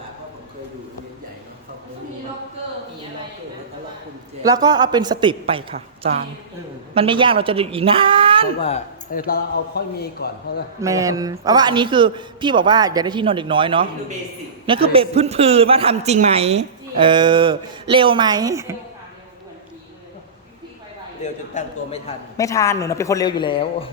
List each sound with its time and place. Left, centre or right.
4.4 s a man's voice: centre
8.6 s speech: left
10.8 s a man's voice: centre
21.5 s a man's voice: centre